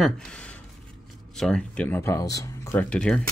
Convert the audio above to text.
Sorry, getting my piles corrected here.